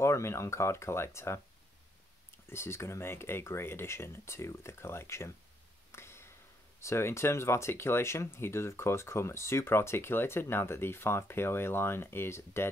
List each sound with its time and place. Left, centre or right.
0.0 s speech: left
2.5 s speech: left
5.9 s a sound: left
6.8 s speech: left